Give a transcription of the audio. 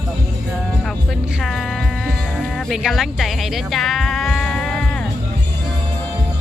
ขอบคุณครับ ขอบคุณค่ะ เป็นกำลังใจให้ด้วยจ้า